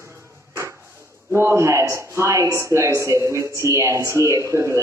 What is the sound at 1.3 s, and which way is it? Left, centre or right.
Speech, right.